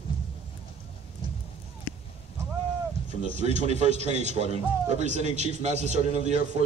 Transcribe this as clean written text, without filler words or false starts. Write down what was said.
From the 321st Training Squadron, representing Chief Master Sergeant of the Air Force.